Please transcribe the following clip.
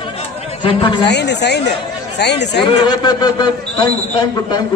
Check பண்ணுங்க. Signed signed signed signed. Time time good time.